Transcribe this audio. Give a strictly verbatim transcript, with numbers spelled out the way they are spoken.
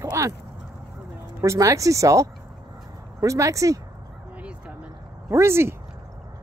Come on. Where's Maxie, Sal? Where's Maxie? Oh, he's coming. Where is he?